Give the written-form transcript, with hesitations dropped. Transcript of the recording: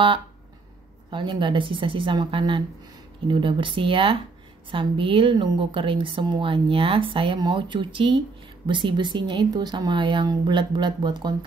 Soalnya nggak ada sisa-sisa makanan. Ini udah bersih ya. Sambil nunggu kering semuanya, saya mau cuci besi-besinya itu sama yang bulat-bulat buat kontak.